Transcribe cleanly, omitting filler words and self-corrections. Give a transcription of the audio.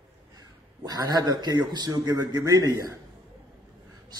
Waxaan hadalkayga kusoo gebagabaynayaa.